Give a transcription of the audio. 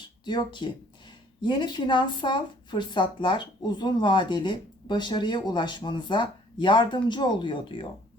Diyor ki yeni finansal fırsatlar uzun vadeli başarıya ulaşmanıza yardımcı oluyor diyor.